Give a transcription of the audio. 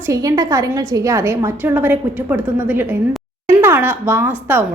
ചെയ്യേണ്ട കാര്യങ്ങൾ ചെയ്യാതെ മറ്റുള്ളവരെ കുറ്റപ്പെടുത്തുന്നതിൽ എന്താണ് വാസ്തവം?